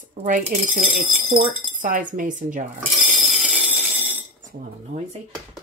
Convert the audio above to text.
Right into a quart size mason jar. It's a little noisy.